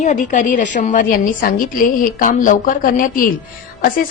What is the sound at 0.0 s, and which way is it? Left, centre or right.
A woman's voice, left.